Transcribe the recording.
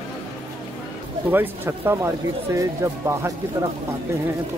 तो भाई छत्ता मार्केट से जब बाहर की तरफ आते हैं तो